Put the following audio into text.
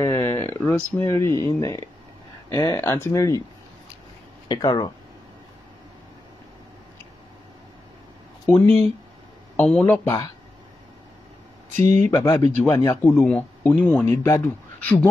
Rosemary, Aunty Mary, ẹ káàárọ̀. Ó ní àwọn ọlọ́pàá tí bàbá àbèjì wà ní akóló wọn, ó ní wọn ò ní gbádùn ṣùgbọ́n.